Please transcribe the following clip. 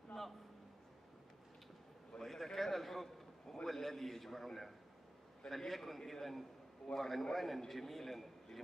Love. وإذا كان الحب هو الذي يجمعنا، فليكن إذن هو عنوانا جميلا.